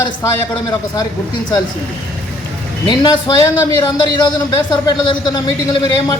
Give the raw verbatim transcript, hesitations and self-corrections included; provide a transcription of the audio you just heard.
స్థాయి ఎక్కడో మీరు ఒకసారి గుర్తించాల్సింది. నిన్న స్వయంగా మీరందరూ ఈ రోజున బేస్తవారిపేటలో జరుగుతున్న మీటింగ్లో మీరు ఏం.